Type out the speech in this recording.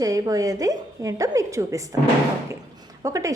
చేయబోయేది ఏంటో మీకు చూపిస్తాను. ఓకే, ఒకటి.